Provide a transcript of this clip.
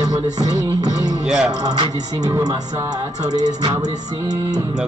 On the scene. Yeah. My bitches see me with my side. I told her it's not what it seems. No.